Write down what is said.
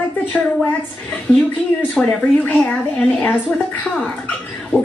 Like the turtle wax, you can use whatever you have, and as with a card, we're